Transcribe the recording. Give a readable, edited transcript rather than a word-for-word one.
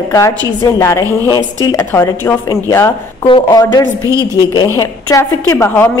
दरकार चीजें ला रहे हैं। Steel authority of India को ऑर्डर्स भी दिए गए हैं। ट्रैफिक के बहाव में।